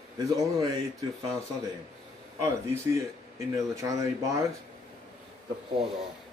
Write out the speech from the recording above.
This is the only way to find something. Oh, do you see it in the electronic box? The portal.